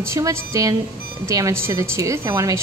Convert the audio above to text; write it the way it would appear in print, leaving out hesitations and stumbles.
Too much damage to the tooth. I want to make